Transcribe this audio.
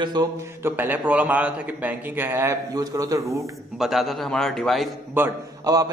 हो तो पहले प्रॉब्लम आ रहा था कि बैंकिंग का ऐप यूज करो तो रूट बताता था हमारा डिवाइस, बट अब आप।